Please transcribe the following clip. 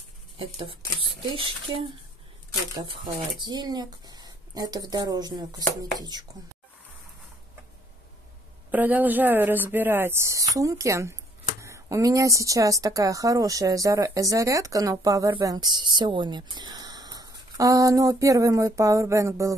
Это в пустышке, это в холодильник, это в дорожную косметичку. Продолжаю разбирать сумки. У меня сейчас такая хорошая зарядка, но Powerbank Xiaomi. Но первый мой Powerbank был.